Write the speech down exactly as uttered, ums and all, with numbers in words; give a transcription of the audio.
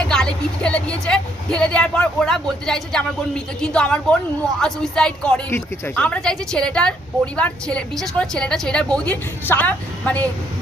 গালে বিষ ঢেলে দিয়েছে। ঢেলে দেওয়ার পর ওরা বলতে চাইছে যে আমার বোন মৃত, কিন্তু আমার বোন সুইসাইড করে। কি- কি চাইছেন? আমরা চাইছি ছেলেটার পরিবার, ছেলে, বিশেষ করে ছেলেটা, ছেলেটার বৌদির সারা মানে।